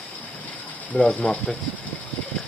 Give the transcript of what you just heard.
Biraz muhabbet.